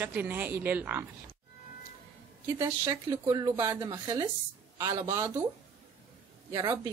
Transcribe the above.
الشكل النهائي للعمل. كده الشكل كله بعد ما خلص على بعضه. يا رب.